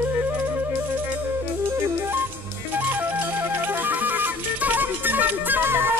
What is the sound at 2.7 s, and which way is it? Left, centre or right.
Music, right.